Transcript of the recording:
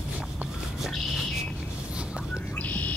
(no speech)